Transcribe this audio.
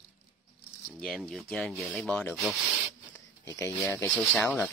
Mình về mình vừa chơi mình vừa lấy bo được luôn. Thì cây số 6 là.